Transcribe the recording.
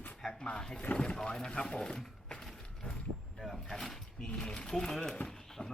แพ็คมาให้เสร็จเรียบร้อยนะครับผม เดิมแพ็คมีคู่มือสำหรับ